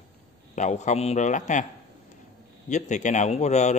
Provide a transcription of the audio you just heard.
Đầu không rơ lắc ha. Vít thì cây nào cũng có rơ.